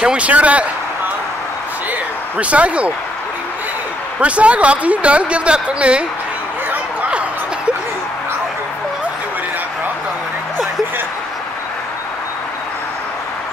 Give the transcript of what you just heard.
Can we share that? Huh? Share? Recycle. What do you mean? Recycle. After you're done, give that to me. Yeah, I'm gone. I don't give a fuck what you do with it after I'm done with it.